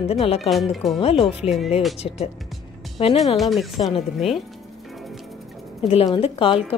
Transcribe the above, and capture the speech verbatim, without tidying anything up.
வந்து நல்லா கலந்துக்கோங்க லோ ஃப்ளேம்லேயே வச்சுட்டு. வெண்ணெய் நல்லா மிக்ஸ் ஆனதுமே இதில் வந்து கால் கப்.